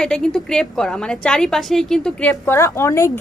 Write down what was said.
এটা কিন্তু ক্রেপ করা, মানে চারিপাশেই কিন্তু ক্রেপ করা, অনেক।